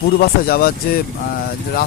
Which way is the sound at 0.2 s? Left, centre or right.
Left.